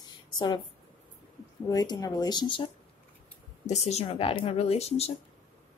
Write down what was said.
Sort of relating a relationship, decision regarding a relationship.